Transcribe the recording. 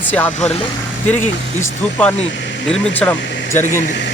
ఆధ్వర్యంలో తిరిగి ఈ స్తూపాన్ని నిర్మించడం జరిగింది.